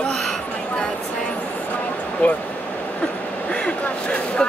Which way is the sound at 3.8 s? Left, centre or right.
Left.